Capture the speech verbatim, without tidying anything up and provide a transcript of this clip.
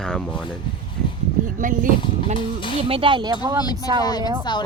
หาหมอนั่น มันรีบมันรีบไม่ได้แล้ว เพราะว่ามันเศร้าแล้ว มันเซา